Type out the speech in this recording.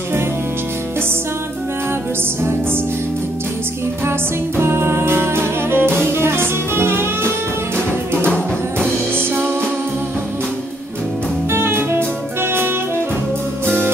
Strange, the sun never sets, the days keep passing by, keep passing by, carry her song.